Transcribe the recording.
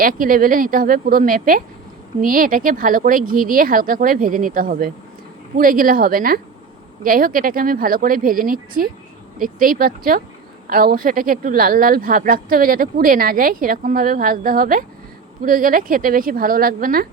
একই লেভেলে নিতে হবে, পুরো মেপে নিয়ে এটাকে ভালো করে ঘি দিয়ে হালকা করে ভেজে নিতে হবে, পুড়ে গেলে হবে না। যাই হোক, এটাকে আমি ভালো করে ভেজে নিচ্ছি, দেখতেই পাচ্ছ। আর অবশ্যই এটাকে একটু লাল লাল ভাব রাখতে হবে যাতে পুড়ে না যায়, সেরকমভাবে ভাজতে হবে। পুড়ে গেলে খেতে বেশি ভালো লাগবে না।